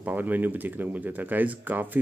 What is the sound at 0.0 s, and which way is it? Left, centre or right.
Speech, right.